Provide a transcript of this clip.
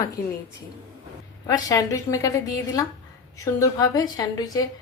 মাখিয়ে নিয়েছি। এবার স্যান্ডউইচ মেকারে দিয়ে দিলাম। সুন্দরভাবে স্যান্ডউইচে।